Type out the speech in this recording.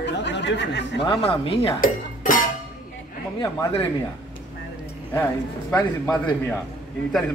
No difference. Mamma mia. Mamma mia, madre mia. Yeah, in Spanish, madre mia. In Italian,